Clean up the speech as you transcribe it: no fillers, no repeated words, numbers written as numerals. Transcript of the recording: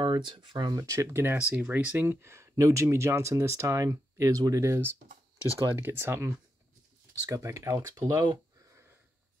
Cards from Chip Ganassi Racing. No Jimmie Johnson this time. Is what it is. Just glad to get something. Just got back Alex Palou.